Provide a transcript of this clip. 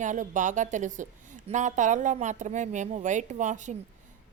బాగా తెలుసు. నా తరంలో మాత్రమే మేము వైట్ వాషింగ్.